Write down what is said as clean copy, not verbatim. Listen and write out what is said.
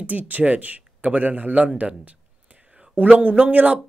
Church kaba don ha London. U long u nongïalap.